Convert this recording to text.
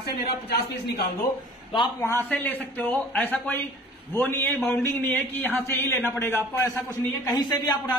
से मेरा 50 पीस निकाल दो, तो आप वहां से ले सकते हो। ऐसा कोई वो नहीं है, बाउंडिंग नहीं है कि यहाँ से ही लेना पड़ेगा आपको, ऐसा कुछ नहीं है, कहीं से भी आप उठा।